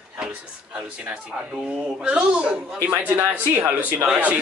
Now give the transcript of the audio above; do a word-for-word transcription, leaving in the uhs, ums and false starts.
Halus halusinasi. Aduh, masih Lu. Imajinasi, halusinasi.